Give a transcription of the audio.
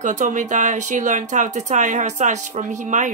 Told me that she learned how to tie her sash from Himari.